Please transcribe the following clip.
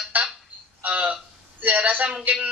Tetap saya rasa mungkin.